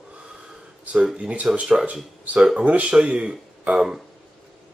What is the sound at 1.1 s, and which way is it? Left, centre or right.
Speech, right.